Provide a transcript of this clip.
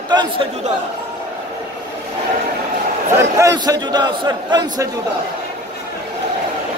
तन से जुदा, सर तन से जुदा, सर तन से जुदा।